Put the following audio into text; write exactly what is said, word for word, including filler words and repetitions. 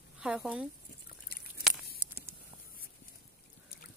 海虹。